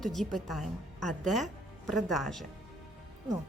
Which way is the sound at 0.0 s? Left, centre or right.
Centre.